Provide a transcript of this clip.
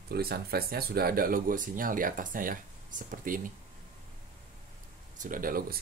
Tulisan flashnya sudah ada logo sinyal di atasnya ya, seperti ini. Sudah ada logo.